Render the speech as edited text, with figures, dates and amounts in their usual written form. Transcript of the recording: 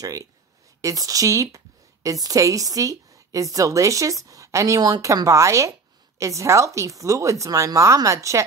It's cheap, it's tasty, it's delicious, anyone can buy it. It's healthy fluids. My mama.